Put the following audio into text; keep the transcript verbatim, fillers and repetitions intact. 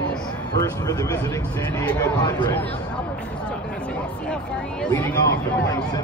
First for the visiting San Diego Padres. See how far he is? Leading off and playing center.